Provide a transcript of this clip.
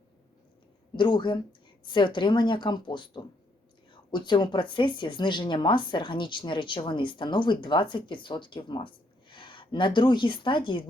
Друге – це отримання компосту. У цьому процесі зниження маси органічної речовини становить 20% мас. На другій стадії.